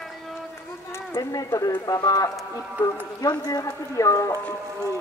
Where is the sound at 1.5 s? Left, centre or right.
Left.